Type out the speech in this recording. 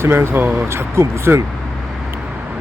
있으면서 자꾸 무슨.